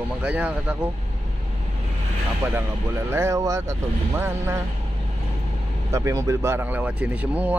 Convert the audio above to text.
Makanya kataku, apa dah nggak boleh lewat atau gimana? Tapi mobil barang lewat sini semua.